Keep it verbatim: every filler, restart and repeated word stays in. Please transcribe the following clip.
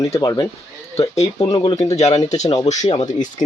নিতে পারবেন। তো এই পণ্যগুলো কিন্তু যারা নিতে চান অবশ্যই আমাদের স্ক্রিন।